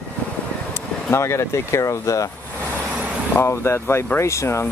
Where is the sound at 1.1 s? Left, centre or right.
Left.